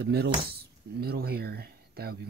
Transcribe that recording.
The middle here, that would be